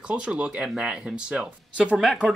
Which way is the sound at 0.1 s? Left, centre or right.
Centre.